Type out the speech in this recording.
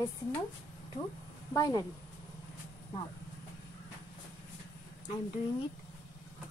Decimal to binary. Now I am doing it.